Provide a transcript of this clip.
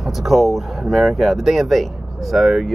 What's it called in America? The DMV. So you